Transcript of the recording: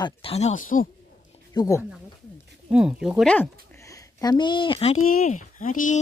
다 나갔어. 요거. 응, 요거랑 그다음에 아릴.